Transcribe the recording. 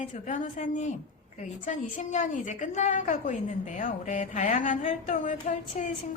조 변호사님, 2020년이 이제 끝나가고 있는데요. 올해 다양한 활동을 펼치신